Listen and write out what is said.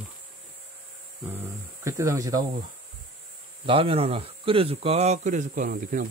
그때 당시 나보고 라면 하나 끓여줄까 끓여줄까 하는데 그냥.